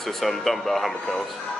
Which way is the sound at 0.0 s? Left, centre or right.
Centre.